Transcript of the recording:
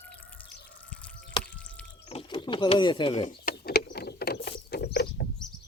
Bu kadar yeterli.